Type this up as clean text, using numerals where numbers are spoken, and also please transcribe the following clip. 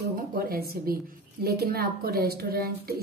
हो और ऐसे भी, लेकिन मैं आपको रेस्टोरेंट।